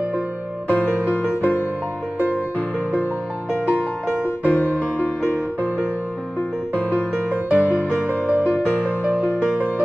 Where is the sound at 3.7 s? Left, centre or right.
Left.